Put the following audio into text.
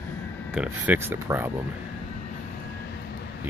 going to fix the problem.